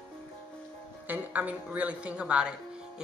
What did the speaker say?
And I mean, really think about it.